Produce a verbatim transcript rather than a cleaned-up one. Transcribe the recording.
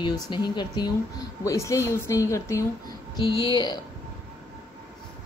Use नहीं करती हूँ। वो इसलिए यूज़ नहीं करती हूँ कि ये।